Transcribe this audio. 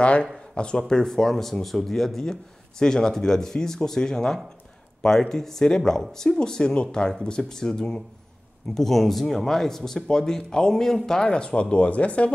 A sua performance no seu dia a dia, seja na atividade física ou seja na parte cerebral. Se você notar que você precisa de um empurrãozinho a mais, você pode aumentar a sua dose. Essa é a